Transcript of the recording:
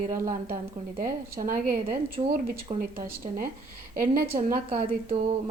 ಇರಲ್ಲ ಅಂತ ಅಂದ್ಕೊಂಡಿದ್ದೆ. ಚೆನ್ನಾಗೇ ಇದೆ, ಚೂರು ಬಿಚ್ಕೊಂಡಿತ್ತು ಅಷ್ಟೇ. ಎಣ್ಣೆ ಚೆನ್ನಾಗಿ ಕಾದಿತ್ತು.